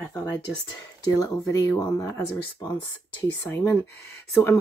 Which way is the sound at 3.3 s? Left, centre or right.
Left.